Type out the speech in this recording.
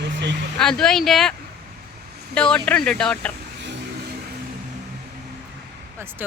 അതും അതിന്റെ ഡോട്ടർ ഉണ്ട്, ഡോട്ടർ. ഫസ്റ്റ്.